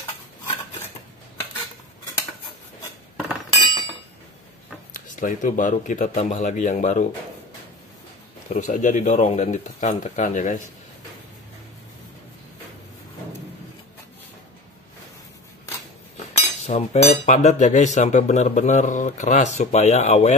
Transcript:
Setelah itu baru kita tambah lagi yang baru. Terus aja didorong dan ditekan-tekan ya guys. Sampai padat ya guys, sampai benar-benar keras supaya awet.